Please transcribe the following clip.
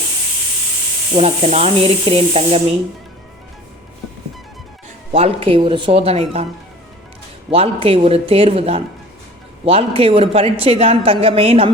உனக்கு நான் இருக்கிறேன் தங்கமே. வாழ்க்கை ஒரு சோதனை தான், வாழ்க்கை ஒரு தேர்வு தான், வாழ்க்கை ஒரு பரீட்சை தான் தங்கமே.